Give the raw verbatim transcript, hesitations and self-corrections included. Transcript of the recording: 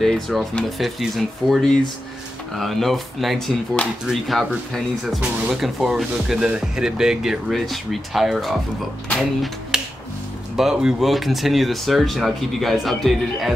Dates are all from the fifties and forties. Uh, no nineteen forty-three copper pennies. That's what we're looking for. We're looking to hit it big, get rich, retire off of a penny. But we will continue the search, and I'll keep you guys updated as